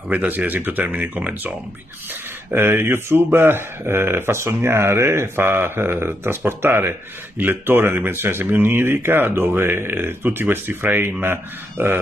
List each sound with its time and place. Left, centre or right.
0.1 s speech: right
2.5 s speech: right